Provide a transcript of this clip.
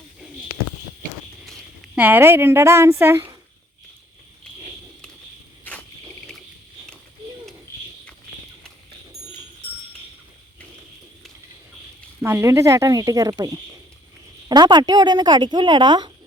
നേരെ ഇരുണ്ടടാ ആൻസ. മല്ലുവിന്റെ ചേട്ടൻ വീട്ടിൽ കയറിപ്പോയി. എടാ പട്ടി ഓടിയൊന്ന് കടിക്കൂലടാ.